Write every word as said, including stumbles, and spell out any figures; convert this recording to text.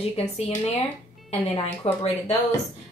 You can see in there, and then I incorporated those.